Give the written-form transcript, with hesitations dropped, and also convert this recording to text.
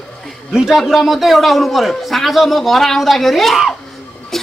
दुईटा कुरा मध्ये एउटा हुनु पर्यो। साँझ म घर आउँदाखेरि।